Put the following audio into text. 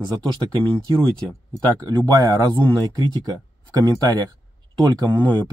За то, что комментируете. Итак, любая разумная критика в комментариях только мною.